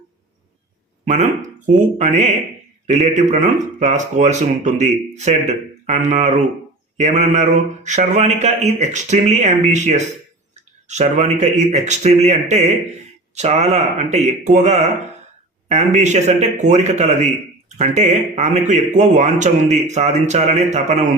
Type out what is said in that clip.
మనం హూ అనే relative pronoun రాసుకోవాల్సి ఉంటుంది. సెడ్ అన్నారు. ఏమన్నారు? Sharvanika is extremely ambitious. Sharvanika is extremely అంటే చాలా, అంటే ఎక్కువగా, అంబిషియస్ అంటే కోరిక కలది, అంటే ఆమెకు ఎక్కువ వాంఛ ఉంది, సాధించాలనే తపన ఉంది.